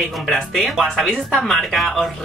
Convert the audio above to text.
Que compraste. Buah, ¿sabéis esta marca? Os